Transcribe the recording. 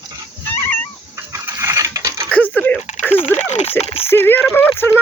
Kızdırıyorum, kızdırıyorum seni. Seviyorum ama tırnak.